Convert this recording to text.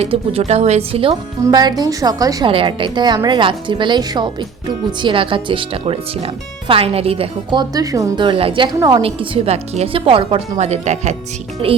বাড়িতে পুজোটা হয়েছিল সোমবার দিন সকাল 8:30টায়, তাই আমরা রাত্রিবেলায় সব একটু গুছিয়ে রাখার চেষ্টা করেছিলাম। ফাইনালি দেখো কত সুন্দর লাগছে। এখনো অনেক কিছুই বাকি আছে, পরপর তোমাদের দেখাচ্ছি। এই।